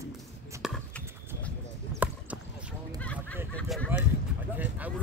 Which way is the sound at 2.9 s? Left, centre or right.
Centre.